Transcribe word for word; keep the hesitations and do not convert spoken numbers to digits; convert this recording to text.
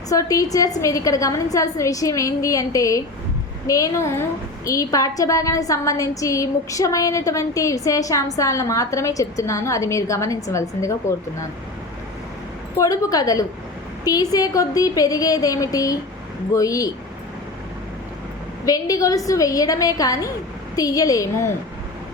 So teachers, మీరు ఇక్కడ గమనించాల్సిన విషయం ఏంటి అంటే, నేను ఈ పాఠ్యభాగానికి సంబంధించి ముఖ్యమైనటువంటి విశేషాంశాలను మాత్రమే చెప్తున్నాను. అది మీరు గమనించవలసిందిగా కోరుతున్నాను. పొడుపు కథలు. తీసే కొద్దీ పెరిగేదేమిటి? గొయ్యి. వెండి గొలుసు వెయ్యడమే కానీ తీయలేము.